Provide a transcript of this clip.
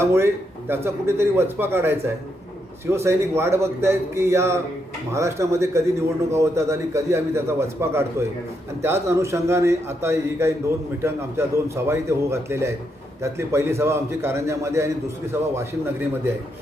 त्यामुळे त्याचा कुठेतरी वचपा काढायचा आहे. शिवसैनिक वाट बघतायत की या महाराष्ट्रामध्ये कधी निवडणुका होतात आणि कधी आम्ही त्याचा वचपा काढतोय. आणि त्याच अनुषंगाने आता ही काही दोन मिटिंग, आमच्या दोन सभा इथे होऊ घातलेल्या आहेत. त्यातली पहिली सभा आमची कारंजामध्ये आणि दुसरी सभा वाशिम नगरीमध्ये आहे.